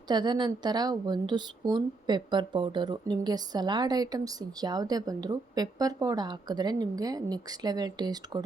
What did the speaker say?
ತದನಂತರ 1 spoon pepper powder. ನಿಮಗೆ salad items ಯಾವುದೇ ಬಂದರೂ ಪೆಪ್ಪರ್ ಪೌಡರ್ ಹಾಕಿದ್ರೆ ನಿಮಗೆ next level taste ಕೊಡುತ್ತೆ.